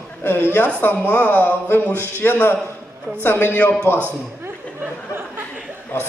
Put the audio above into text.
Я сама, а ви мужчина, це мені опасно. А.